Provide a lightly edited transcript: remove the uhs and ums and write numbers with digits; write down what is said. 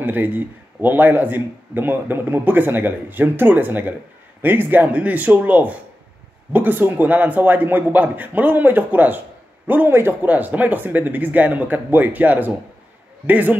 Ne tey jii, wallahi la azim, dama bëgg Sénégalais yi, j'aime trop les Sénégalais. Da ngay gis gars yi xam dañu lay show love, bëgg Sonko, naa naan sa waa ji mooy bu baax bi. Ma loolu moo may jox courage, loolu moo may jox courage. Damay dox si mbedd bi, gis gars yi na ma kat: "Boy, tu as raison." Des hommes.